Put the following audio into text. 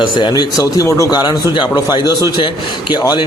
હશે. એનું એક સૌથી મોટું કારણ શું છે, આપણો ફાયદો શું છે કે ઓલ